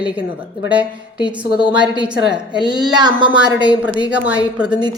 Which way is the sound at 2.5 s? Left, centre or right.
Centre.